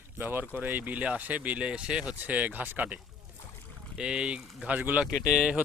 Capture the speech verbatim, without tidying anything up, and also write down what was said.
ব্যবহার করে এই বিলে আসে, বিলে এসে হচ্ছে ঘাস কাটে। এই ঘাসগুলো কেটে।